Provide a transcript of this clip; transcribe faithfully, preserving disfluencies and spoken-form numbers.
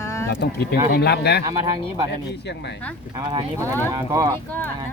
เราต้องปิดเป็นความลับนะ เอามาทางนี้บัตรนี้ เชียงใหม่ เอามาทางนี้บัตรนี้อ่ะก็ นี่ก็